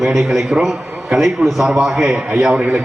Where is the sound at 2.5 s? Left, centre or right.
Right.